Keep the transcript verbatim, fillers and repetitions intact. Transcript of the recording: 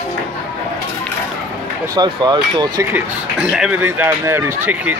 Well, so far it's all tickets. Everything down there is tickets.